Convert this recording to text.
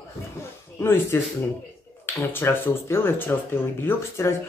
Ну, естественно, я вчера все успела. Я вчера успела и белье постирать.